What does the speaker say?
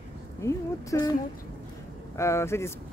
И вот, кстати,